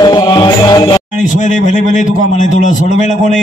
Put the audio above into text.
आणि स्वयरे भले भले तुका म्हणे तुला सोडवेल कोणी.